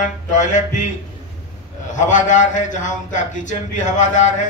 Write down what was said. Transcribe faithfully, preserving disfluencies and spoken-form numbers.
Toilet भी हवादार है, जहां उनका किचन भी हवादार है।